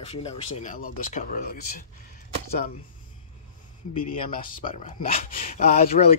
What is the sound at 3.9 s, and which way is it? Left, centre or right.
Speech, centre.